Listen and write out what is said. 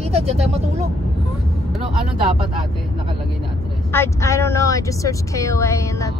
Kita, dyan tayo matulog. Ano dapat, ate, nakalagay na address? I don't know. I just searched KOA and that.